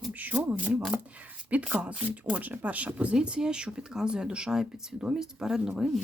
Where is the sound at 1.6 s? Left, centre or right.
Right.